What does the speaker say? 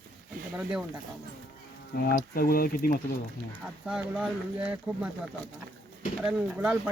पण ते बरं देऊन टाका मग. आजचा गुलाल किती महत्त्वाचा होता? आजचा गुलाल म्हणजे खूप महत्त्वाचा होता, कारण गुलाल.